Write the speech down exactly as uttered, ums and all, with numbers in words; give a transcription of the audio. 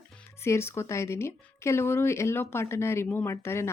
ಸೇರಿಸ್ಕೋತಾ ಇದ್ದೀನಿ. ಕೆಲವರು ಎಲ್ಲೋ ಪಾರ್ಟನ್ನು ರಿಮೂವ್ ಮಾಡ್ತಾರೆ.